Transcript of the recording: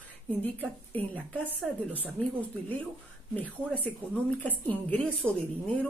Indica en la casa de los amigos de Leo mejoras económicas, ingreso de dinero.